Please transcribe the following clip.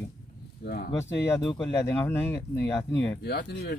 ގޮސް އެއްޔާ ދޫކޮށްލާ ދެން އަހުން ޔާތިނީ ވޭ. ޔާތިނީ ވޭ.